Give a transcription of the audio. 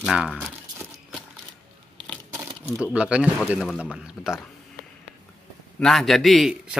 Nah, untuk belakangnya seperti ini teman-teman. Sebentar. Nah, jadi